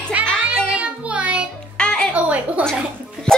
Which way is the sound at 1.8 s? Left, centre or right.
Centre.